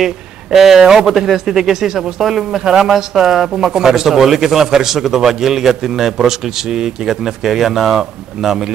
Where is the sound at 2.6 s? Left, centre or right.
Centre.